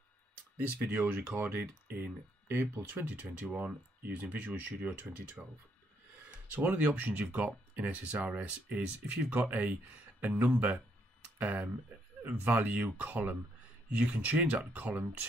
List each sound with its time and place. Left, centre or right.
0.6 s speech: right
2.4 s speech: right
3.0 s speech: right